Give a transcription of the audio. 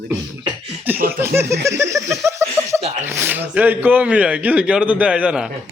এই কমিয়া কিছু কেউ তো দেখাই যায় না।